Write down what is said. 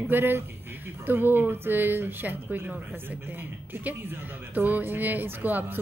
Sugar है तो वो शहद को इग्नोर कर सकते हैं, ठीक है। तो इसको आप।